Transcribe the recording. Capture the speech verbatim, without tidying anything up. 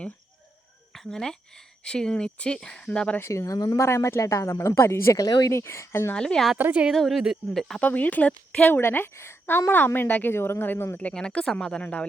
അങ്ങനെ ക്ഷീണിച്ച്, എന്താ പറയുക, ക്ഷീണമെന്നൊന്നും പറയാൻ പറ്റില്ല കേട്ടോ, നമ്മൾ പരീക്ഷക്കല്ലേ പോയിനി. എന്നാലും യാത്ര ചെയ്ത ഒരു ഇത് ഉണ്ട്. അപ്പോൾ വീട്ടിലെത്തിയ ഉടനെ നമ്മളെ അമ്മ ഉണ്ടാക്കിയ ചോറും കറിയും തിന്നിട്ടില്ലെങ്കിൽ എനിക്ക് സമാധാനം ഉണ്ടാവില്ല.